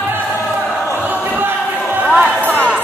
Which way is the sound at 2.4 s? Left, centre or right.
Left.